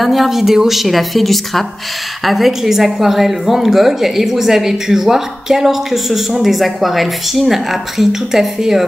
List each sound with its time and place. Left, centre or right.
0.0 s a woman's voice: centre